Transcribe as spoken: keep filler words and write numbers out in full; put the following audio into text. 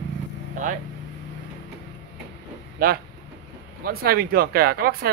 Đấy. Đây. Vẫn xoay bình thường, kể cả các bác xoay.